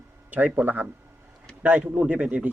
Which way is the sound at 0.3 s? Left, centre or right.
Right.